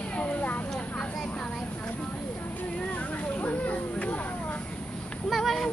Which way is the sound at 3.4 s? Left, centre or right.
Left.